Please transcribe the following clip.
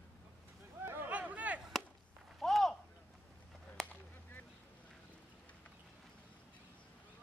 Ball.